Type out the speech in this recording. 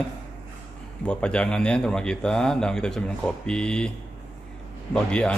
Buat pajangannya di rumah kita, dan kita bisa minum kopi. Bagi